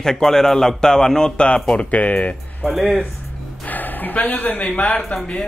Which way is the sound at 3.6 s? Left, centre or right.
Left.